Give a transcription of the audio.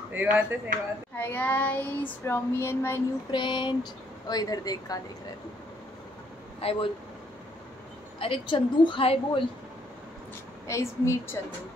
सही बात है, सही बात है। Hi guys, from me and my new friend. ओ इधर देख, कहाँ देख रहा है तू? हाय बोल। अरे चंदू हाय बोल। Guys meet Chandu.